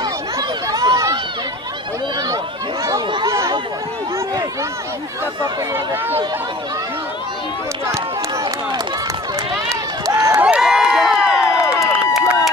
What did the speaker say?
A little bit more. A little bit more. A little more. You step up a little bit too. You keep doing right. Keep doing right.